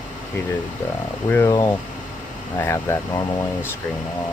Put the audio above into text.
Heated wheel. I have that normally. Screen off.